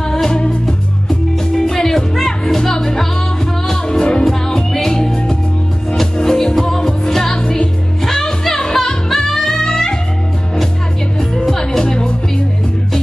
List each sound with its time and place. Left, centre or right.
0.0 s music: centre
1.5 s music: centre
11.1 s music: centre